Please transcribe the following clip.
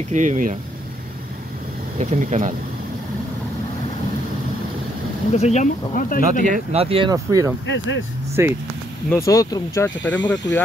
Escribir, mira. Este es mi canal. ¿Cómo se llama? Not the End of Freedom. Ese es. Sí. Nosotros, muchachos, tenemos que cuidar.